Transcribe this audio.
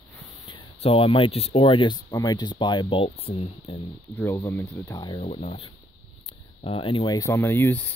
So I might just, I might just buy bolts and drill them into the tire or whatnot. Anyway, so I'm going to use